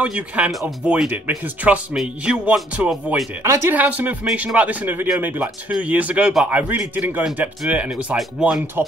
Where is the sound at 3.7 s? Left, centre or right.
Centre.